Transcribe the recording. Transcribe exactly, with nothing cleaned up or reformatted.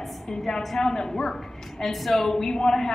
In downtown that work. And so we want to have.